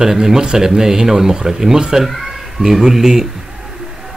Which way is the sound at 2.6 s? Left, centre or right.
Centre.